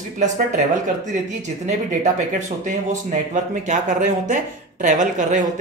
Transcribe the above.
Place पर travel करती रहती है। जितने भी डेटा पैकेट्स होते हैं वो उस नेटवर्क में क्या कर रहे होते हैं, ट्रेवल कर रहे होते हैं।